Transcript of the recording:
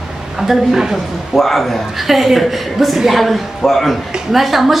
Cabdalla, biyo maxaa doontaa? Waa cabaa. Buskud iyo xalwana. Waa cun. Meesha.